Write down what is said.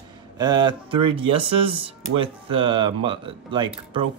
3DSs with like broken.